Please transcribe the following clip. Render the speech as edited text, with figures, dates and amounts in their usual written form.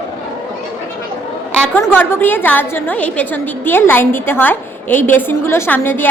এখন গর্ভগৃহে যাওয়ার জন্য এই পেছন দিক দিয়ে লাইন দিতে হয়। এই বেসিনগুলো সামনে দিয়ে।